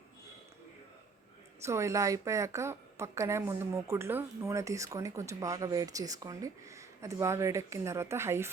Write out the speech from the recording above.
So ఇలా అయిపోయాక పక్కనే ముందు మూకుడులో నూనె తీసుకొని కొంచెం బాగా వేడి చేసుకోండి. అది బాగా వేడెక్కిన తర్వాత హై